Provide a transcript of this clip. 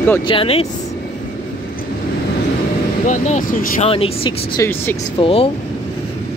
Got Janice. Got a nice and shiny 6264.